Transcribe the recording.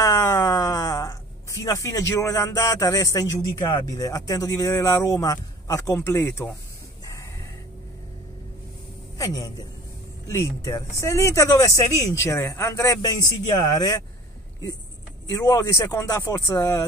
fino a fine girone d'andata resta ingiudicabile. Attendo di vedere la Roma al completo. E niente, l'Inter. Se l'Inter dovesse vincere, andrebbe a insidiare il ruolo di seconda forza.